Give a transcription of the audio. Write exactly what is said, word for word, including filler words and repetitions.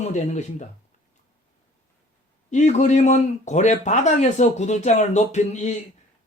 되는 것입니다. 이 그림은 고래 바닥에서 구들장을 높인 이.